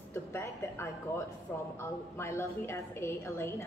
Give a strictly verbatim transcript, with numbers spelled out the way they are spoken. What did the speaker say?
The bag that I got from uh, my lovely S A, Elena.